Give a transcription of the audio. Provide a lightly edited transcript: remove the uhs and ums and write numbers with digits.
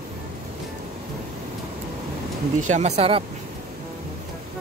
Hindi siya masarap.